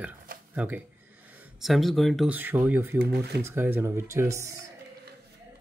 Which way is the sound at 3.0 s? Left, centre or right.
Right.